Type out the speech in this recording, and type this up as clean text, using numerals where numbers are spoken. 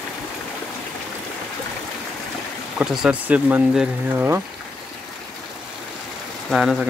कोटेश्वर शिव मन्दिर यो हो। हेर्न।